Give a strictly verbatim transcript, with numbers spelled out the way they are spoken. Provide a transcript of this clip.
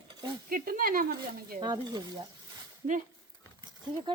കിട്ടുന്ന എന്നാ മതി അമ്മയ്ക്ക്. അത് ശരിയാ. ദേ.